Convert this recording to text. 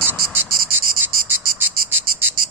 (no speech)